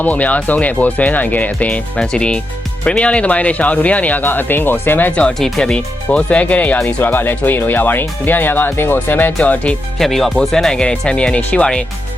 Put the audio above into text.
မှုအများဆုံးနဲ့ဗိုလ်စွဲနိုင်ခဲ့တဲ့အသင်း Man City။ ပရီးမီးယားလိသမိုင်းတလျှောက်ဒုတိယနေရာကအသင်းကို10မှတ်ကျော်အထိဖြတ်ပြီးဗိုလ်စွဲခဲ့တဲ့ရာသီဆိုတာကလည်းချိုးရင်လို့ရပါတယ်။ဒုတိယနေရာကအသင်းကို10မှတ်ကျော်အထိဖြတ်ပြီးတော့ဗိုလ်စွဲနိုင်ခဲ့တဲ့ချန်ပီယံတွေရှိပါတယ်။